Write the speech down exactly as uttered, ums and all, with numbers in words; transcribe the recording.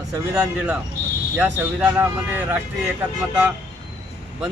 संविधान दिलं. या संविधानामध्ये राष्ट्रीय एकात्मता.